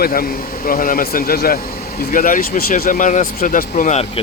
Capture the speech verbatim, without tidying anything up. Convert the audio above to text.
Tam trochę na Messengerze i zgadaliśmy się, że ma na sprzedaż pronarkę.